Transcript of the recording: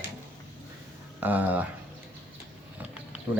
Tuna.